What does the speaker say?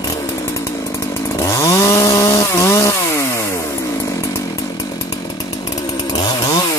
(no speech)